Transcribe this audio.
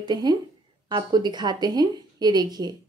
हैं, आपको दिखाते हैं। ये देखिए।